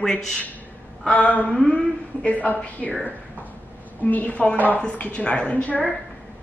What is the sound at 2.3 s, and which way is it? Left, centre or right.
Speech, left.